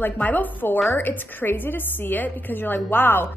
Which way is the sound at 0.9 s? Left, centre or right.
Left.